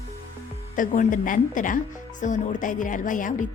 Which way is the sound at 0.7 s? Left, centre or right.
Left.